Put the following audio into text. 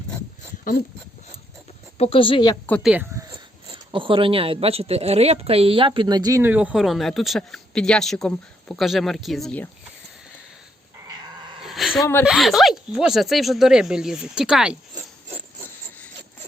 А ну, покажи, як коти охороняють. Бачите, рибка і я під надійною охороною. А тут ще під ящиком, покажи, Маркіз є. Що, Маркіз? Ой! Боже, цей вже до риби лізе. Тікай!